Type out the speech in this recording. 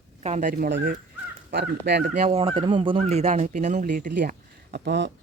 കാന്താരി മുളക് വേണ്ടത് ഞാൻ ഓണത്തിന് മുമ്പ് നുള്ളിയതാണ്, പിന്നെ നുള്ളിയിട്ടില്ല. അപ്പോൾ.